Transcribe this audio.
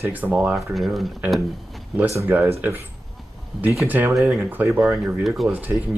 Takes them all afternoon. And listen, guys, if decontaminating and clay barring your vehicle is taking